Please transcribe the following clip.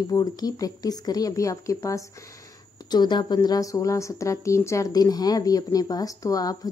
Keyboard की practice करें। अभी आपके पास 14, 15, 16, 17, 3-4 दिन है अभी अपने पास, तो आप।